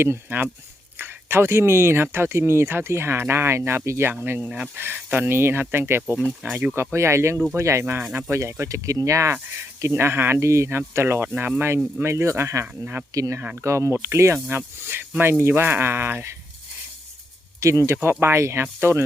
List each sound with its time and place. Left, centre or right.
0.0 s speech: right
4.4 s speech: centre
4.9 s speech: right
6.0 s speech: centre
6.7 s speech: right
9.8 s speech: right
13.1 s speech: right
17.6 s speech: right